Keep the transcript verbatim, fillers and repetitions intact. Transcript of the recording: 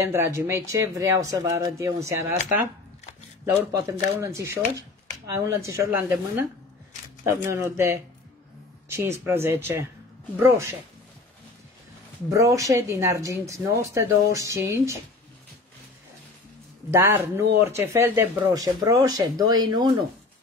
Dragii mei, ce vreau să vă arăt eu în seara asta? Laur, poate îmi dai un lănțișor? Ai un lănțișor la îndemână? Dă-mi unul de cincisprezece. Broșe. Broșe din argint nouă sute douăzeci și cinci, dar nu orice fel de broșe. Broșe doi în unu.